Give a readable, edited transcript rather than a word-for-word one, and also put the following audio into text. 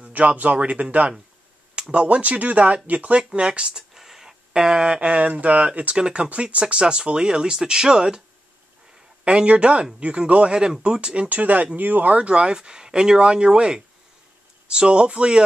The job's already been done. But once you do that, you click next, and it's going to complete successfully, at least it should, and you're done. You can go ahead and boot into that new hard drive, and you're on your way. So hopefully